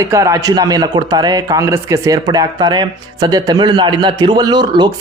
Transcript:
ರಾಜೀನಾಮೆಯನ್ನು ಕೊಡ್ತಾರೆ, ಕಾಂಗ್ರೆಸ್ಗೆ ಸೇರ್ಪಡೆ ಆಗ್ತಾರೆ. ಸದ್ಯ ತಮಿಳುನಾಡಿನ ತಿರುವಲ್ಲೂರ್.